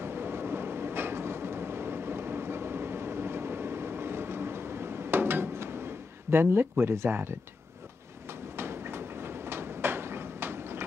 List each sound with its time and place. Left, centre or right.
0.0 s train: right
6.3 s speech: right
8.5 s train: right